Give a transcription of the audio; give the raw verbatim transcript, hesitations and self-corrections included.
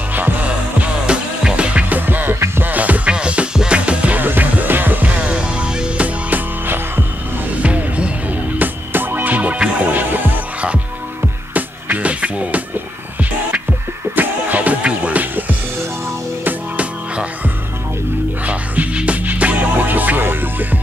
Ha. Ha. Ha. Turn the heat up. Ha. To my people. Ha. Dance floor. How we do it? Ha. Ha. What you say?